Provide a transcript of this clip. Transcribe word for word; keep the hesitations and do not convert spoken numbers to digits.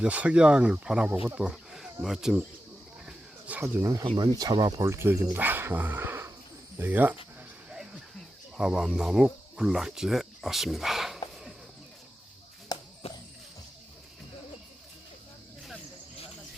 이제 석양을 바라보고 또 멋진 사진을 한번 잡아볼 계획입니다. 아, 여기가 화밤나무 군락지에 왔습니다.